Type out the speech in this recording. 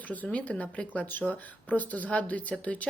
Зрозуміти, наприклад, що просто згадується той час.